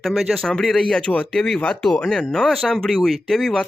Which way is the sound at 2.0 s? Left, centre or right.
Centre.